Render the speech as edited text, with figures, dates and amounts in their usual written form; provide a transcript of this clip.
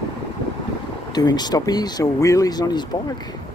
Doing stoppies or wheelies on his bike.